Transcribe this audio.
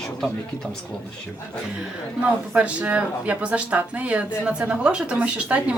Що там, які там складнощі? Ну, по-перше, я позаштатний, я на це наголошую, тому що штатні.